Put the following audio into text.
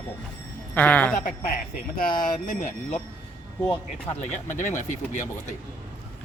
ผม เสียงมันจะแปลกๆ เสียงมันจะไม่เหมือนรถพวก S พันอะไรเงี้ย มันจะไม่เหมือนสี่สูบเรียงปกติ